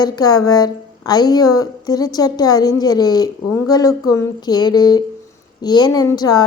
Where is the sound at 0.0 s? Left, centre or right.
Centre.